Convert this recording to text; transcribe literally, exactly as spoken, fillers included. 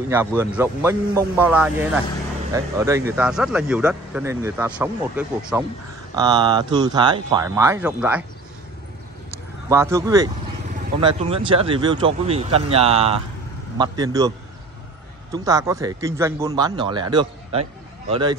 Nhà vườn rộng mênh mông bao la như thế này. Đấy, ở đây người ta rất là nhiều đất cho nên người ta sống một cái cuộc sống à, thư thái, thoải mái, rộng rãi. Và thưa quý vị, hôm nay Tuấn Nguyễn sẽ review cho quý vị căn nhà mặt tiền đường. Chúng ta có thể kinh doanh buôn bán nhỏ lẻ được. Đấy, ở đây.